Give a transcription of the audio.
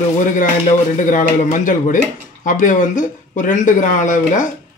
1 gram இல்லை ஒரு 2 gram அளவில் மஞ்சள் பொடி, அப்படியே வந்து ஒரு 2 கிராம் அளவில்.